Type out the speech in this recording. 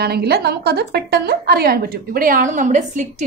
ആണെങ്കിൽ നമുക്കത് പെട്ടെന്ന് അറിയാൻ പറ്റും. ഇവിടെയാണ് നമ്മുടെ സ്ലിറ്റ്.